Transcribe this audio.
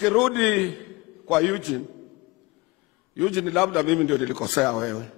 Kirudi kwa Eugene, Eugene, labda mimi ndio nilikosea wewe.